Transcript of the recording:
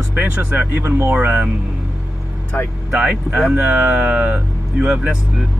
Suspensions are even more tight, and you have less.